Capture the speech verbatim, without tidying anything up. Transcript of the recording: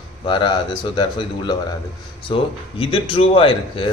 வராது. So therefore இது உள்ளே வராது. ஸோ இது ட்ரூவாக இருக்குது.